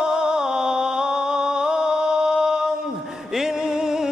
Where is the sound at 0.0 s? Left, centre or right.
Centre.